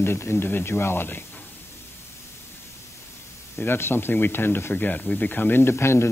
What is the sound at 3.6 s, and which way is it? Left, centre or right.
Speech, left.